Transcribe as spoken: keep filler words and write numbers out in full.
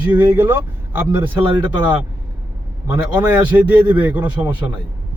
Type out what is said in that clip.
হয়ে গেল, আপনার স্যালারিটা তারা মানে অনায়াসে দিয়ে দিবে, কোনো সমস্যা নাই।